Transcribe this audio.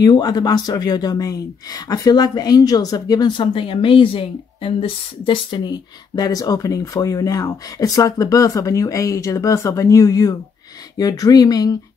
You are the master of your domain. I feel like the angels have given something amazing in this destiny that is opening for you now. It's like the birth of a new age, the birth of a new you. You're dreaming.